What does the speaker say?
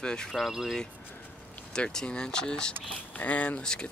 Fish probably 13 inches, and let's get